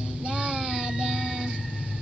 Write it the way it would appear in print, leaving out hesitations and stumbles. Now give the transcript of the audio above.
Dadah.